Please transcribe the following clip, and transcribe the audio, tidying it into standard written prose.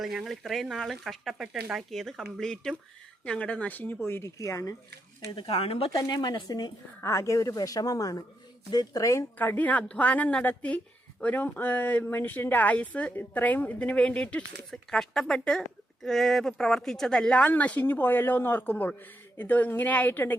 ഞങ്ങൾ ഇത്രയും നാൾ കഷ്ടപ്പെട്ടുണ്ടാക്കിയത് കംപ്ലീറ്റും ഞങ്ങളുടെ നശിഞ്ഞു പോയിരിക്കുകയാണ്. ഇത് കാണുമ്പോൾ തന്നെ മനസ്സിന് ആകെ ഒരു വിഷമമാണ്. ഇത് ഇത്രയും കഠിന അധ്വാനം നടത്തി ഒരു മനുഷ്യന്റെ ആയുസ് ഇത്രയും ഇതിന് വേണ്ടിയിട്ട് കഷ്ടപ്പെട്ട് പ്രവർത്തിച്ചതെല്ലാം നശിഞ്ഞു പോയല്ലോ എന്ന് ഓർക്കുമ്പോൾ ഇത് ഇങ്ങനെ ആയിട്ടുണ്ടെങ്കിൽ.